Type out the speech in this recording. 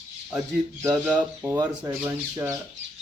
अजितदादा पवार साहेबांच्या.